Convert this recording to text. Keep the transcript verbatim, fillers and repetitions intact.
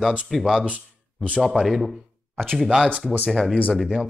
Dados privados do seu aparelho, atividades que você realiza ali dentro.